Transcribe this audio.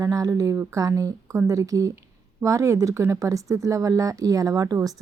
కారణాలు లేవు. కానీ కొందరికి వారు ఎదుర్కొనే పరిస్థితుల వల్ల ఈ అలవాటు వస్తుంది.